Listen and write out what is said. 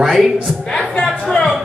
Right? That's not true.